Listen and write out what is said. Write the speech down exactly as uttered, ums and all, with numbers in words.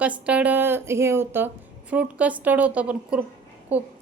Custard हे होतं, fruit custard होतं, पण खूप खूप.